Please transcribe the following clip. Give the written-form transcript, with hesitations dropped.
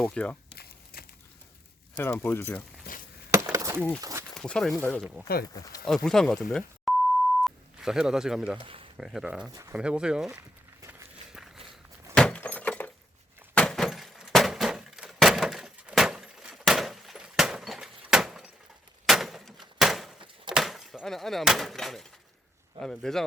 볼게요. 헤라 한번 보여주세요. 오, 뭐 살아있는가 이거 저거? 살아있다. 아, 불타는 것 같은데? 자, 헤라 다시 갑니다. 네, 헤라 한번 해보세요. 자, 안에 한번 보여주세요. 안에 내장.